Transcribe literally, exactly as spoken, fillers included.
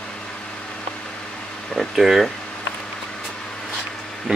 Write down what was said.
Right there.